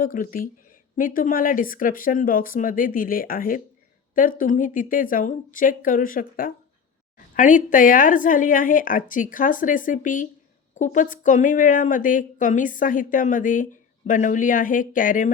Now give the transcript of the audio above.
कृती मी तुम्हाला डिस्क्रिप्शन बॉक्समध्ये दिले आहेत, तर तुम्ही तिथे जाऊन चेक करू शकता. आणि तयार झाली आहे आजची खास रेसिपी. खूपच कमी वेळामध्ये, कमी साहित्यामध्ये बनवली आहे कॅरेमल.